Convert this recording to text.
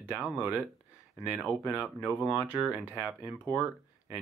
Download it, and then open up NovaLauncher and tap import. And